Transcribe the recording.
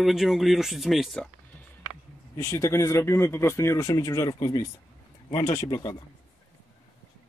Będziemy mogli ruszyć z miejsca. Jeśli tego nie zrobimy, po prostu nie ruszymy ciężarówką z miejsca. Włącza się blokada.